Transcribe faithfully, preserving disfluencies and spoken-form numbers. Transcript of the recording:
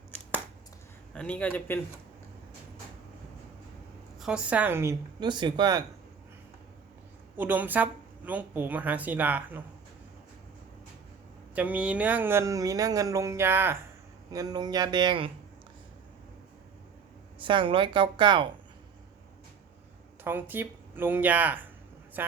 อันนี้ก็จะเป็น เขาสร้างนี่รู้สึกว่า อุดมทรัพย์หลวงปู่มหาศิลาเนาะ จะมีเนื้อเงินมีเนื้อเงินลงยา เงินลงยาแดง สร้างร้อยเก้าเก้า ทองทิพย์ลงยา